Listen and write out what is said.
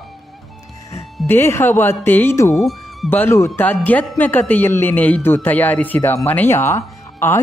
ದೇಹವ ತೇಯ್ದು ಬಲು ತಾಧ್ಯಾತ್ಮಿಕತೆಯಲ್ಲಿ ನೇಯ್ದು ತಯಾರಿಸಿದ ಮನೆಯ.